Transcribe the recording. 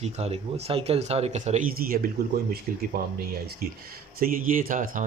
खा रहे वो साइकिल सारे का सारा इजी है, बिल्कुल कोई मुश्किल की फॉर्म नहीं है इसकी, सही है। ये था आसान।